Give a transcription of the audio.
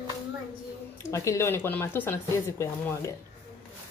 Lakini leo niko na matusa na siwezi kuyamwaga.